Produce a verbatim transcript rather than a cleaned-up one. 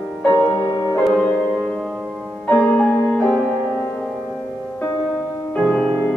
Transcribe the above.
(no speech)